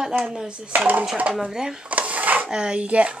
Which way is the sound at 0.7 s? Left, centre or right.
Right.